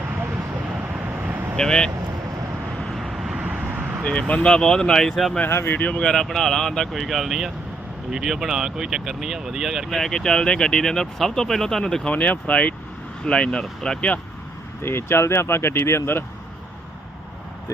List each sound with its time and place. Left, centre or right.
0.9 s vehicle: right
1.5 s speech: centre
2.8 s vehicle: centre
3.3 s vehicle: centre
3.7 s vehicle: right
4.0 s speech: centre
5.5 s speech: left
5.7 s speech: left; by 10.0 s centre
10.0 s speech: centre
12.0 s speech: left
14.8 s speech: left